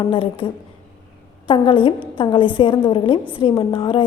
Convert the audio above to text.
மன்னருக்கு. தங்களையும் தங்களை சேர்ந்தவர்களையும் ஸ்ரீமன்.